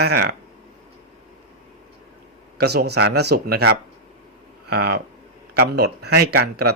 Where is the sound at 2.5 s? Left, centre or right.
Right.